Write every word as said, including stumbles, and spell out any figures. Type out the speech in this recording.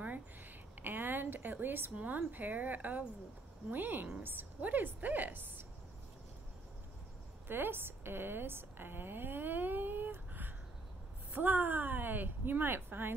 And at least one pair of wings. What is this? This is a fly. You might find